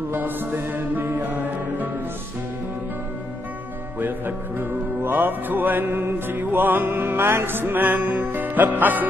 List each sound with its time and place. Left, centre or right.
0.1 s music: right
4.6 s music: right